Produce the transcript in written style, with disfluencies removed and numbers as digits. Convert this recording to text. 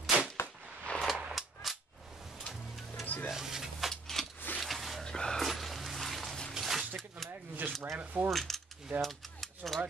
See that? Just stick it in the mag and just ram it forward and down. That's what I